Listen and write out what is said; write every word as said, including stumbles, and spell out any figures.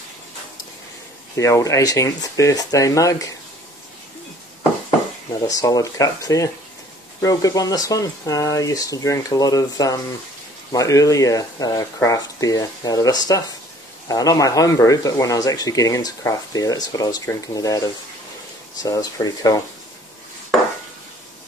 The old eighteenth birthday mug. Another solid cup there. Real good one, this one. Uh, I used to drink a lot of um, my earlier uh, craft beer out of this stuff. Uh, not my homebrew, but when I was actually getting into craft beer, that's what I was drinking it out of. So that's pretty cool.